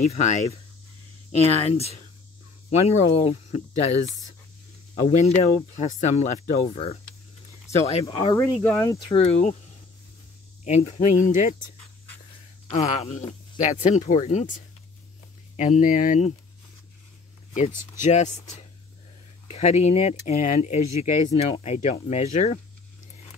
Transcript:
25, and one roll does a window plus some left over. So I've already gone through and cleaned it. That's important. And then it's just cutting it, and as you guys know, I don't measure.